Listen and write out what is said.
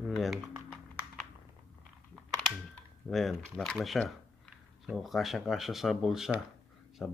Ayan. Ayan, lock na siya. So, kasya-kasya sa bulsa. Sa